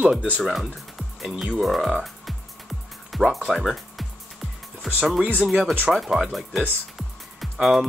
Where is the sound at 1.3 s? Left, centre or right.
Centre.